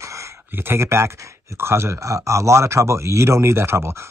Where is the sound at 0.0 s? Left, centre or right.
Right.